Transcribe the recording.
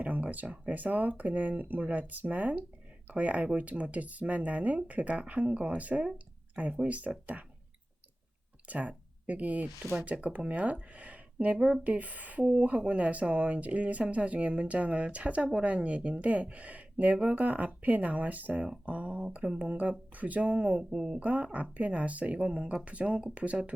이런 거죠. 그래서 그는 몰랐지만, 거의 알고 있지 못했지만 나는 그가 한 것을 알고 있었다. 자, 여기 두 번째 거 보면 never before 하고 나서 이제 1, 2, 3, 4 중에 문장을 찾아보라는 얘기인데 never가 앞에 나왔어요. 그럼 뭔가 부정어구가 앞에 나왔어. 이거 뭔가 부정어구 부사 두